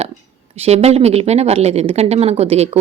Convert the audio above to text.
Shape belt మిగిలిపోయినా పర్లేదు, ఎందుకంటే మనం కొద్దిగా ఎక్కువ.